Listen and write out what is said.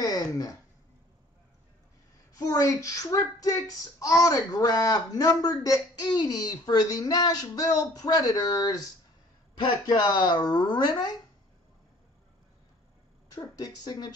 For a Triptych autograph numbered to 80 for the Nashville Predators, Pekka Rinne. Triptych signature.